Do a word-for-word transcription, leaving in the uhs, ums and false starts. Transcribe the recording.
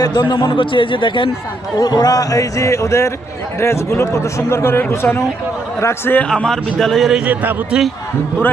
ধন্য মনে করছি। এই যে দেখেন, ওরা এই যে ওদের ড্রেসগুলো কত সুন্দর করে গুছানো রাখছে। আমার বিদ্যালয়ের এই যে তাঁবুতে ওরা।